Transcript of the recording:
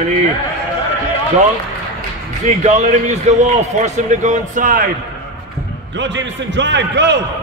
Don't, Zeke, don't let him use the wall. Force him to go inside. Go, Jameson, drive, go!